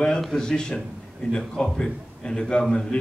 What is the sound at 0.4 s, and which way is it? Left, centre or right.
A man's voice, centre.